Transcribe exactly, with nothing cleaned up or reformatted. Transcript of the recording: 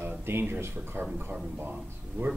Uh, dangerous for carbon-carbon bonds. We're